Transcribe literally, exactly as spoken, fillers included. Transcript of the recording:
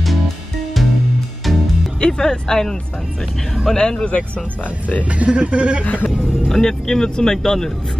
Eva ist einundzwanzig und Andrew sechsundzwanzig. Und jetzt gehen wir zu McDonald's.